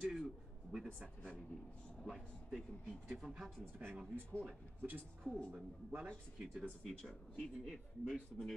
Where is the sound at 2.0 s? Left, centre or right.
Centre.